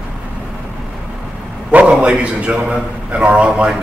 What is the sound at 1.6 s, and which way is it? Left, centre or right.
A man's voice, centre.